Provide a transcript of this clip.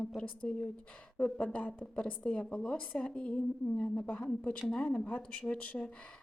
Перестають випадати, перестає волосся і починає набагато швидше.